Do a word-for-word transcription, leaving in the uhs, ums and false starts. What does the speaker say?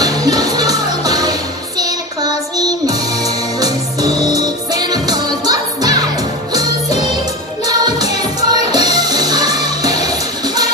No tomorrow line. Santa Claus we never see. Santa Claus, what's that? Who's he? No one cares for you.